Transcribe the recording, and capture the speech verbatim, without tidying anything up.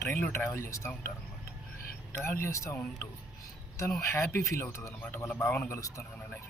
ట్రైన్లో ట్రావెల్ చేస్తూ ఉంటారనమాట. ట్రావెల్ చేస్తూ ఉంటూ తను హ్యాపీ ఫీల్ అవుతుంది అనమాట, వాళ్ళ భావన కలుస్తున్నాను అనే.